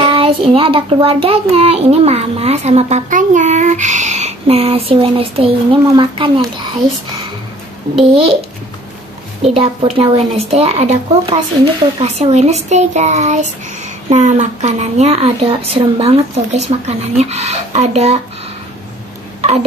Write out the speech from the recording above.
Guys, ini ada keluarganya. Ini mama sama papanya. Nah, si Wednesday ini mau makan ya guys. Di dapurnya Wednesday ada kulkas. Ini kulkasnya Wednesday guys. Nah, makanannya ada serem banget loh guys makanannya. Ada.